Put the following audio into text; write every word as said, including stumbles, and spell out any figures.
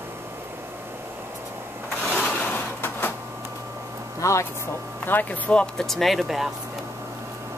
Now I can fill, now I can fill up the tomato basket.